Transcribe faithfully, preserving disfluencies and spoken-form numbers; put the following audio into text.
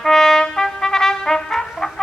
(no speech)